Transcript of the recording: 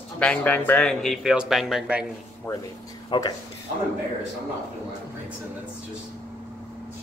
Bang, bang, bang. He feels bang, bang, bang worthy. Okay. I'm embarrassed. I'm not putting my breaks in. That's just.